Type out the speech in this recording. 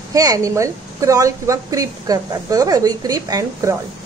हे animal crawl किंवा creep करतात, बरोबर? We creep and crawl.